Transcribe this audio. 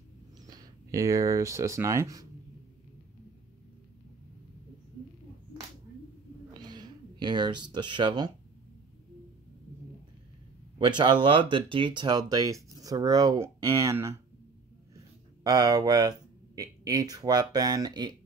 Here's his knife. Here's the shovel. Which I love the detail they throw in with each weapon,